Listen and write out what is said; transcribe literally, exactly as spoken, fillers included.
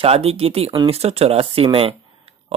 शादी की थी उन्नीस सौ चौरासी में।